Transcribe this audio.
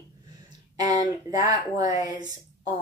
And that was